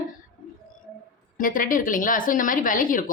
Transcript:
இந்த த்ரெட் இருக்கு இல்லைங்களா? ஸோ இந்த மாதிரி விலகி இருக்கும்.